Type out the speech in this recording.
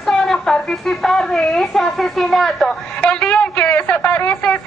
Participar de ese asesinato, el día en que desaparece.